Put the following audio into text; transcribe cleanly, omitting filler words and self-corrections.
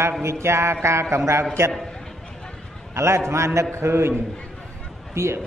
វាចាការកម្រើកចិត្តឥឡូវអាត្មានឹកឃើញពាក្យ។